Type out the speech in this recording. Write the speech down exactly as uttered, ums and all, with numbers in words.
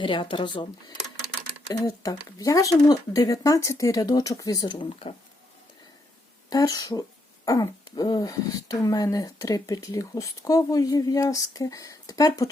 Ряд разом. Так, в'яжемо дев'ятнадцятий рядочок візерунка. Першу, а, то в мене три петлі хусткової в'язки. Тепер